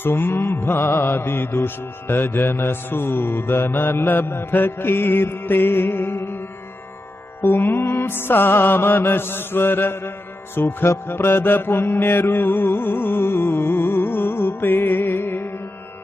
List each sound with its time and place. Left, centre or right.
0.0 s music: left
7.4 s music: left
10.5 s mantra: left